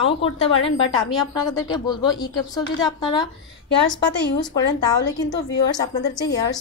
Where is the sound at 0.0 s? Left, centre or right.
Left.